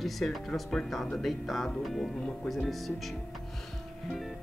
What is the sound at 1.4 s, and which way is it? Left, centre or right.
Speech, centre.